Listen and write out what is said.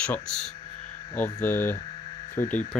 Shots of the 3D